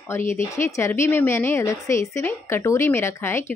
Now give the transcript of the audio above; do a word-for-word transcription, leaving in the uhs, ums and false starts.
और ये देखिए चर्बी में मैंने अलग से इसे कटोरी में रखा है, क्योंकि।